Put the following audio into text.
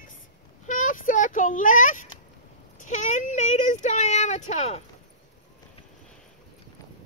Half circle left, 10 meters diameter.